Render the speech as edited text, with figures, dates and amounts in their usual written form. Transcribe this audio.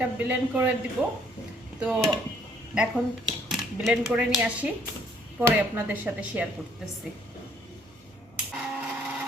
Blend করে দিব। তো এখন ব্লেন্ড করে নিয়ে আসি, পরে আপনাদের সাথে শেয়ার করতেছি।